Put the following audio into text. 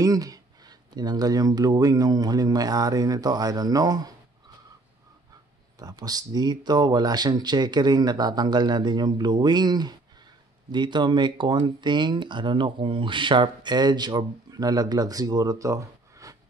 Tinanggal yung blue wing nung huling may-ari nito. I don't know. Tapos dito, wala siyang checkering. Natatanggal na din yung blue wing. Dito may konting, I don't know kung sharp edge or nalaglag siguro to.